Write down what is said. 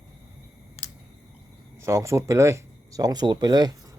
สองสูตรไปเลยสองสูตรไปเลย